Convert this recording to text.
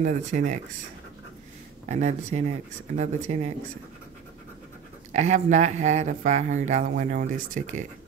Another 10X. Another 10X. Another 10X. I have not had a $500 winner on this ticket.